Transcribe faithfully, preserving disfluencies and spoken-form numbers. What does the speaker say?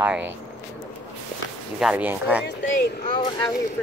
Sorry. You gotta be in class. All out here.